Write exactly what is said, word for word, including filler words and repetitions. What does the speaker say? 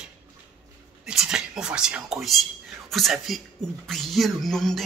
Les titres, me voici encore ici. Vous avez oublié le nom d'un.